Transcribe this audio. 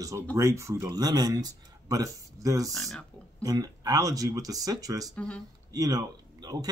Or grapefruit or lemons, but if there's pineapple, an allergy with the citrus, you know, okay.